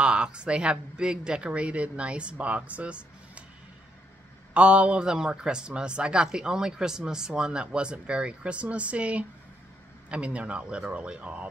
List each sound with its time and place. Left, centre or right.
0.0 s a man's voice: centre
4.6 s a man's voice: centre